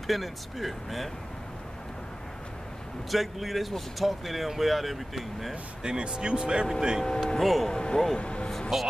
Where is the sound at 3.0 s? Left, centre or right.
Centre.